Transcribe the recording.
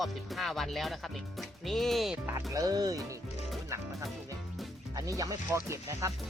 อบ 15 วันแล้วนะครับ นี่ตัดเลยนี่โอ้โหหนักนะครับลูกนี้ อันนี้ยังไม่พอเก็บนะครับ